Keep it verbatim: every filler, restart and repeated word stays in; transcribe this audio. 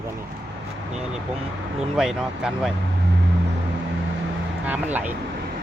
นี่นี่อันนี้ผมหนุนไว้เนาะกันไว้ หามันไหล